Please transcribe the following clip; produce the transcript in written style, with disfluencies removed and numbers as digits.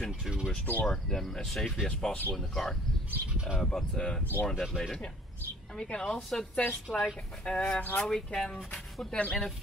To store them as safely as possible in the car, but more on that later. Yeah. And we can also test like how we can put them in a